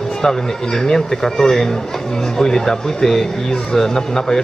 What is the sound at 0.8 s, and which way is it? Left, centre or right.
Speech, centre.